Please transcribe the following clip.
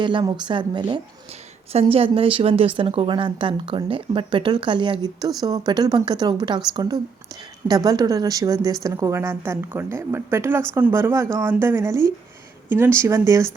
ಎಲ್ಲ ಮುಗಿಸಾದ್ಮೇಲೆ ಸಂಜೆ ಆದಮೇಲೆ ಶಿವನ ದೇವಸ್ಥಾನಕ್ಕೆ ಹೋಗೋಣ ಅಂತ ಅಂದ್ಕೊಂಡೆ. But petrol ಖಾಲಿಯಾಗಿತ್ತು. So petrol bunk ಹತ್ರ ಹೋಗ್ಬಿಟ್ಟು ಹಾಕ್ಸ್ಕೊಂಡು ಡಬಲ್ ರೋಡಲ್ಲಿರೋ ಶಿವನ ದೇವಸ್ಥಾನಕ್ಕೆ ಹೋಗೋಣ ಅಂತ ಅಂದ್ಕೊಂಡೆ. ಬಟ್ ಪೆಟ್ರೋಲ್ ಹಾಕ್ಸ್ಕೊಂಡು ಬರುವಾಗ ಆನ್ the ವೇನಲ್ಲಿ ಇನ್ನೊಂದು ಶಿವನ ದೇವಸ್ಥಾನ.